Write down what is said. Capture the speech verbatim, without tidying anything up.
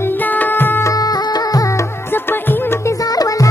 زه په انتظار.